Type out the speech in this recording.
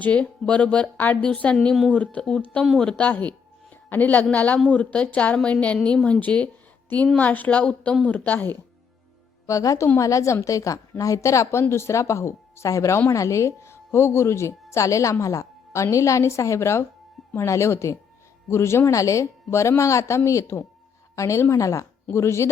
म्हणजे बरोबर 8 दिवसांनी मुहूर्त उत्तम मुहूर्त आहे आणि लग्नाला मुहूर्त 4 महिन्यांनी म्हणजे 3 मार्चला उत्तम मुहूर्त आहे. बघा तुम्हाला जमतंय का, नाहीतर आपण दुसरा पाहू. साहेबराव म्हणाले, हो गुरुजी, चालेल आम्हाला. अनिल आणि साहेबराव म्हणाले होते. गुरुजी म्हणाले, बरं मग आता मी येतो. अनिल म्हणाला, गुरुजी.